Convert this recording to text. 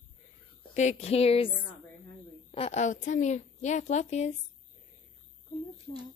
Big ears. They're not very hungry. Uh-oh, come here. Yeah, Fluff is. Come here, Fluff.